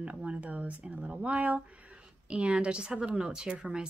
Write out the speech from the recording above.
One of those in a little while. And I just had little notes here for myself.